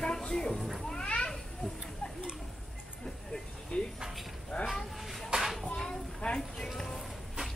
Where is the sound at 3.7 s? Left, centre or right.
Left.